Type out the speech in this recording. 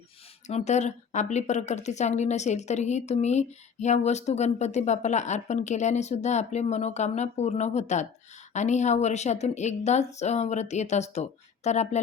तर आपली प्रकृती चांगली नसेल तरीही तुम्ही ह्या वस्तू गणपती बाप्पाला अर्पण केल्याने सुद्धा आपले मनोकामना पूर्ण होतात आणि ह्या वर्षातून एकदाच व्रत येत असतो. तर आपल्याला.